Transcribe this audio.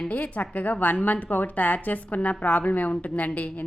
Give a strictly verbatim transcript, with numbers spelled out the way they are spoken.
అండి. చక్కగా వన్ మంత్కి ఒకటి తయారు చేసుకున్న ప్రాబ్లం ఏముంటుందండి.